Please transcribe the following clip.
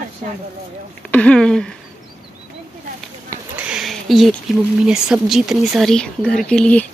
ये मम्मी ने सब्जी इतनी सारी घर के लिए।